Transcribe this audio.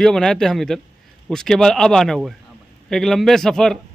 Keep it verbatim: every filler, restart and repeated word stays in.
Video बनाए थे हम इधर, उसके बाद अब आना हुआ है। एक लंबे सफ़र।